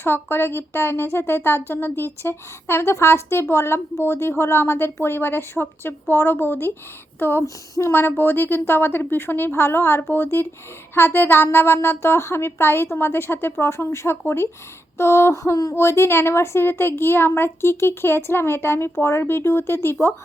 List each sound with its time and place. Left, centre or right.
0.0 s speech: left